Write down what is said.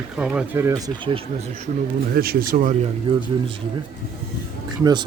Kafeteryası, çeşmesi, şunu bunu her şeysi var yani gördüğünüz gibi. Kümes.